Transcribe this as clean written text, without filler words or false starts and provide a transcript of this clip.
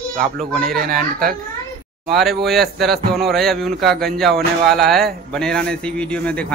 तो आप लोग बने रहना एंड तक। हमारे वो यस तरह दोनों रहे, अभी उनका गंजा होने वाला है, बने रहना इसी वीडियो में दिखा।